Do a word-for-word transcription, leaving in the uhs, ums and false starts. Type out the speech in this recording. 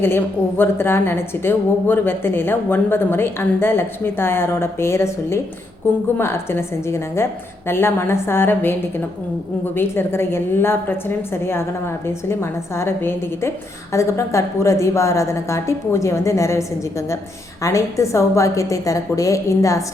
ஒவ்வொருத்தராக நினச்சிட்டு ஒவ்வொரு வெத்தலையில் ஒன்பது முறை அந்த லக்ஷ்மி தாயாரோட பேரை சொல்லி குங்கும அர்ச்சனை செஞ்சுக்கினாங்க. நல்லா மனசார வேண்டிக்கணும். உங் உங்கள் வீட்டில் இருக்கிற எல்லா பிரச்சனையும் சரியாகணும் அப்படின்னு சொல்லி மனசார வேண்டிக்கிட்டு அதுக்கப்புறம் கற்பூர தீபாராதனை காட்டி பூஜையை வந்து நிறைவு செஞ்சுக்கோங்க. அனைத்து சௌபாக்கியத்தை தரக்கூடிய இந்த.